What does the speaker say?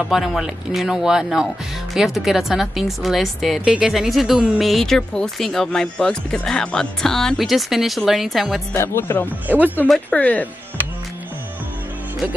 About and we're like, you know what? No, we have to get a ton of things listed. Okay guys, I need to do major posting of my books because I have a ton. We just finished learning time with Steph. Look at them. It was too much for him. Look